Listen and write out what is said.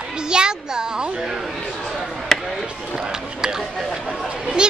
Yellow.